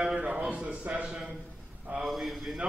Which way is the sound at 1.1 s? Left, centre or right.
Centre.